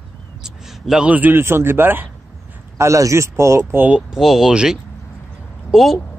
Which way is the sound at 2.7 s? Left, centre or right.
Right.